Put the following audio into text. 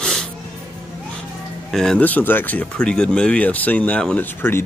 And this one's actually a pretty good movie. I've seen that one. It's pretty